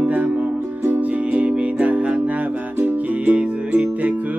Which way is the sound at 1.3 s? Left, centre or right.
Right.